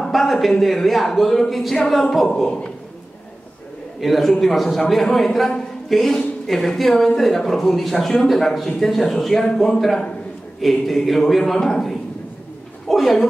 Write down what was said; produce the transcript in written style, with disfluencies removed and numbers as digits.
Va a depender de algo de lo que se ha hablado poco en las últimas asambleas nuestras, que es efectivamente de la profundización de la resistencia social contra el gobierno de Macri. Hoy hay un